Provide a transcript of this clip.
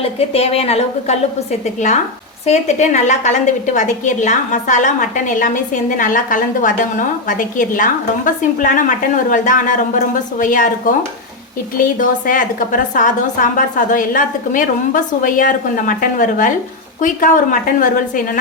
தேவையான அளவுக்கு கல்லுப்பு சேர்த்துக்கலாம். சேர்த்துட்டு நல்லா கலந்து விட்டு வதக்கிடலாம். மசாலா மட்டன் எல்லாமே சேர்ந்து நல்லா கலந்து வதங்கணும், வதக்கிடலாம். ரொம்ப சிம்பிளான மட்டன் வறுவல் தான், ஆனால் ரொம்ப ரொம்ப சுவையாக இருக்கும். இட்லி, தோசை, அதுக்கப்புறம் சாதம், சாம்பார் சாதம் எல்லாத்துக்குமே ரொம்ப சுவையாக இருக்கும் இந்த மட்டன் வறுவல். குயிக்காக ஒரு மட்டன் வறுவல் செய்யணும்னா.